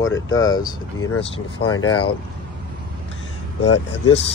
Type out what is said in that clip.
What it does. It'd be interesting to find out. But this